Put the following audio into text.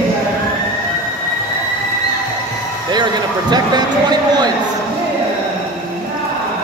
They are going to protect that 20 points.